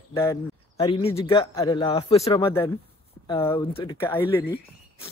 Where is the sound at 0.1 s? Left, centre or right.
Centre.